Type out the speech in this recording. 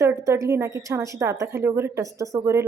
तडतडली ना की छान अशी दाताखाली वगैरे टसटस वगैरे.